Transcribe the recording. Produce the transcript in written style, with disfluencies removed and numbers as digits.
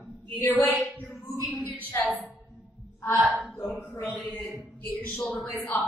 Either way, you're moving with your chest up. Don't curl it in. Get your shoulder blades off.